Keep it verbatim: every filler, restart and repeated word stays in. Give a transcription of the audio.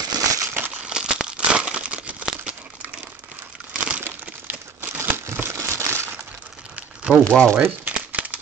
Oh, wow, echt?